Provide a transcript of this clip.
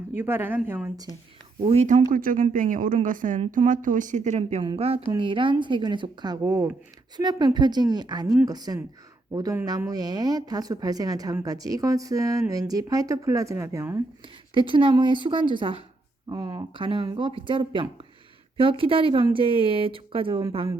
유발하는 병원체. 오이 덩쿨조균병이 옳은 것은 토마토 시드름병과 동일한 세균에 속하고 수맥병 표징이 아닌 것은 오동나무에 다수 발생한 작은 가지. 이것은 왠지 파이토플라즈마병. 대추나무의 수간주사 가능한 거 빗자루병. 벼 키다리 방제에 효과 좋은 방법.